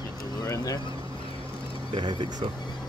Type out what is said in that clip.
Get the lure in there? Yeah, I think so.